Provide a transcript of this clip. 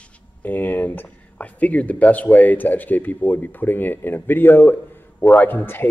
And I figured the best way to educate people would be putting it in a video where I can